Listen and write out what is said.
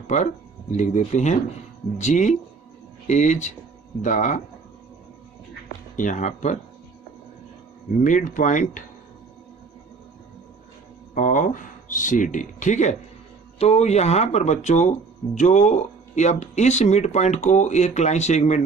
पर लिख देते हैं G is the यहाँ पर mid point of CD। ठीक है, तो यहाँ पर बच्चों जो अब इस मिड पॉइंट को एक लाइन सेगमेंट।